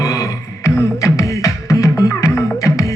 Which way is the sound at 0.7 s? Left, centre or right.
Left.